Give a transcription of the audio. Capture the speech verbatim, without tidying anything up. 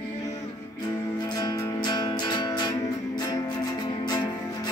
(no speech)